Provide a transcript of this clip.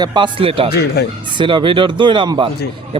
5 litre. জি ভাই। ছিল ভিডিওর 2 নাম্বার। জি।